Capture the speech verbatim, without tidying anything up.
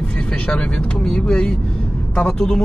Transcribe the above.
Fecharam o evento comigo e aí tava todo mundo.